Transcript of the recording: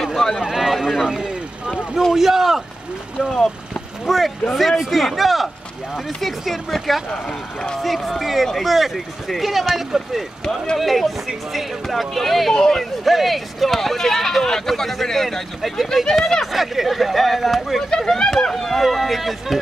New York! York. Brick 16, no! To the 16 brick, yeah? 16 brick. 16. Get him a little bit. Age 16, I'm locked up with the Benz. Hey, the storm, but the dog, what is it end? At the age of 16, half a brick. New York, New York niggas.